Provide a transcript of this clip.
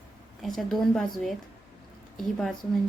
याच्या दोन बाजू आहेत. ही बाजू म्हणजे.